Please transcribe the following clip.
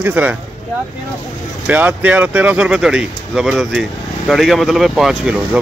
किस तरह है प्याज? 1300 रुपये धड़ी। ज़बरदस्त जी, धड़ी का मतलब है 5 किलो।